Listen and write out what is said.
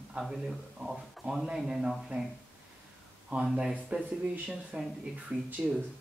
Available online and offline. On the specifications front, it features